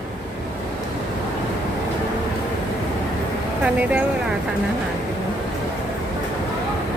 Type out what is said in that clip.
ตอนนี้ได้เวลาทานอาหารกัน